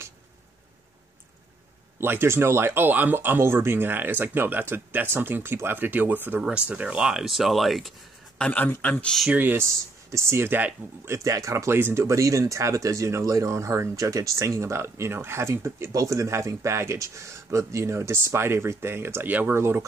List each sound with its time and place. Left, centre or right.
2.0 s speech: right
6.4 s speech: centre
8.4 s speech: left
8.9 s speech: centre
9.3 s speech: right
9.7 s speech: right
11.1 s speech: right
15.9 s speech: right